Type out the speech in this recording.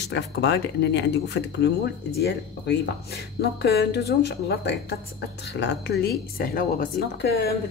طرف كبار لأنني عندي في داك le moule ديال غريبة. Donc ندوزو ان شاء الله طريقه التخلاط اللي سهلة وبسيطة. Donc.